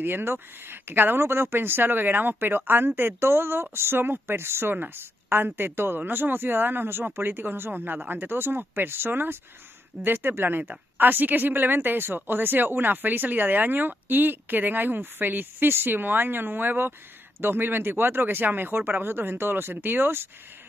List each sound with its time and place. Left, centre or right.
0.0 s speech: right